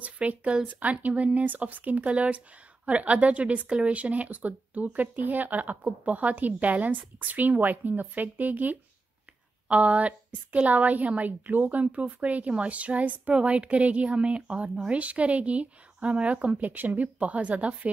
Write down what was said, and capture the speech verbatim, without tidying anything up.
Freckles, unevenness of skin colours और other जो discolouration है उसको दूर करती है और आपको बहुत ही balance extreme whitening effect देगी। और इसके अलावा ये हमारी ग्लो को इम्प्रूव करेगी, मॉइस्चराइज प्रोवाइड करेगी हमें और नरिश करेगी और हमारा कम्प्लेक्शन भी बहुत ज़्यादा फेयर।